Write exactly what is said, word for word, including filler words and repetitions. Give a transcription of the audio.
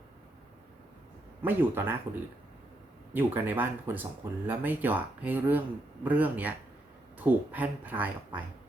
ไม่อยู่ต่อหน้าคนอื่น อยู่กันในบ้านคนสองคนแล้วไม่อยากให้เรื่องเรื่องนี้ ถูกแพร่พรายออกไป